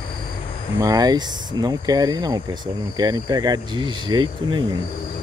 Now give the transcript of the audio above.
Mas não querem não, pessoal. Não querem pegar de jeito nenhum.